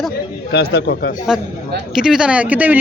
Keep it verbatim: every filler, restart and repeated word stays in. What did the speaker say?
कासदा Coca. हा, किती वितान आहे? किती?